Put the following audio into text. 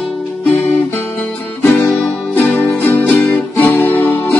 (no speech)